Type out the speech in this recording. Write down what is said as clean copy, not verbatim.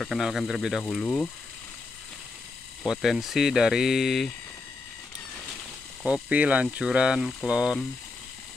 Perkenalkan terlebih dahulu potensi dari kopi lancuran klon.